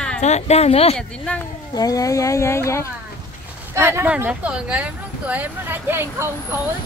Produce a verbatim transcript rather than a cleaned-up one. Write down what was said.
Sao đa nữa. Dạ dạ dạ dạ dạ. Đa nữa. Tuổi người em lúc tuổi em nó đã chèn không khổ.